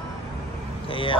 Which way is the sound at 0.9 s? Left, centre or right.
Centre.